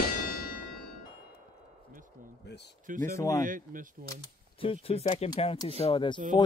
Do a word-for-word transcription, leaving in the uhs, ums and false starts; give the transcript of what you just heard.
Missed one. Miss. Two Missed one. seventy-eight, missed one. Two two second penalty, so that's four.